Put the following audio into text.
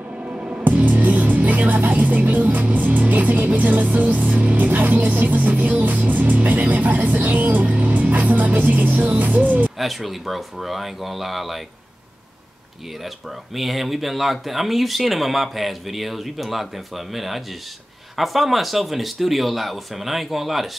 Yeah, look at my pockets, they blue. Get to your bitch a masseuse. You popping your shit for some views. Better man, probably Celine. I tell my bitch she can choose. That's really bro for real. I ain't gonna lie, like, yeah, that's bro. Me and him, we've been locked in. I mean, you've seen him in my past videos. We've been locked in for a minute. I find myself in the studio a lot with him, and I ain't gonna lie, the